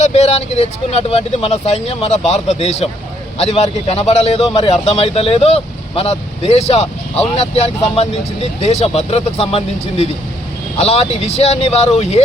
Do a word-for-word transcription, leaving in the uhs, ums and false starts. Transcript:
బేరానికి తెచ్చుకున్నటువంటిది మన సైన్యం, మన భారతదేశం. అది వారికి కనబడలేదో మరి అర్థమైతలేదో. మన దేశ ఔన్నత్యానికి సంబంధించింది, దేశ భద్రతకు సంబంధించింది ఇది. అలాంటి విషయాన్ని వారు ఏ